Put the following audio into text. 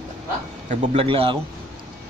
Ha? Nagba-vlog lang ako.